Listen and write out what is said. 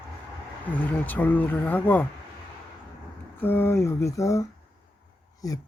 여기를 정리를 하고 또 여기다.